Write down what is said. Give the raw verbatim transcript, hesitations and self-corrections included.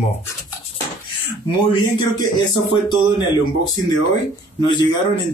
Muy bien, creo que eso fue todo en el unboxing de hoy. Nos llegaron en